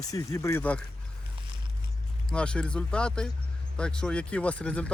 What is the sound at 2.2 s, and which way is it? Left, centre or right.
Speech, centre.